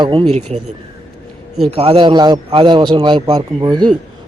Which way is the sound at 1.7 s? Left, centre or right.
Right.